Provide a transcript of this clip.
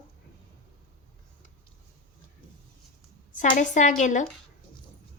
6.5 गेलं.